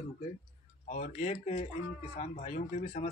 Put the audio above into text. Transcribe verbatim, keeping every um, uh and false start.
रुके। और एक इन किसान भाइयों की भी समस्या।